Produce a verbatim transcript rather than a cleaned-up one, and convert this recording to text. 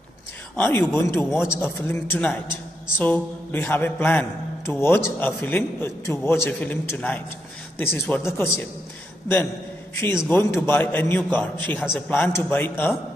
Are you going to watch a film tonight? So do you have a plan to watch a film uh, to watch a film tonight? This is what the question. Then she is going to buy a new car. She has a plan to buy a